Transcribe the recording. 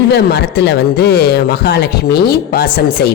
மரத்தில் வந்து மகாலட்சுமி வாசம்.